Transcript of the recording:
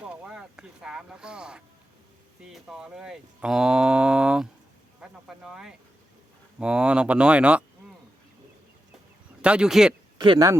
บอกว่าฉีด3แล้วก็4ต่อเลย อ๋อ บ้านหนองปะน้อย อ๋อน้องปะน้อยเนาะ อืม เจ้าอยู่เขตนั้น